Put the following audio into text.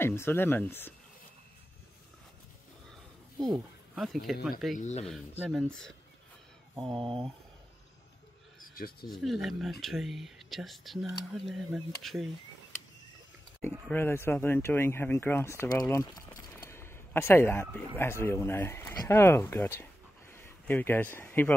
Limes or lemons? Oh, I think it might be lemons. Lemons. Oh, It's just another lemon tree. Just another lemon tree. I think Rolo's rather enjoying having grass to roll on. I say that, as we all know. Oh God. Here he goes. He rolls.